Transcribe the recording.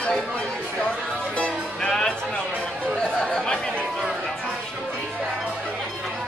Nah, it's another one. It might be the third, I'm not sure.